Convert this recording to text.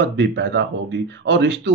भी पैदा होगी और रिश्तों।